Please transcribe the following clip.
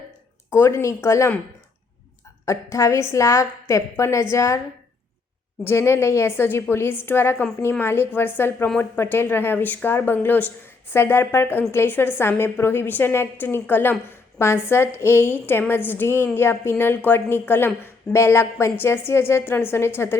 કોડની કલમ 28,53,000, જેને લઈ એસઓજી પોલીસ દ્વારા કંપની માલિક વર્ષલ પ્રમોદ પટેલ, રહે આવિષ્કાર બંગલોઝ, સરદાર પાર્ક, અંકલેશ્વર સામે પ્રોહિબિશન એક્ટની કલમ 65 એ તેમજ the India penal કોડની કલમ 2,85,336.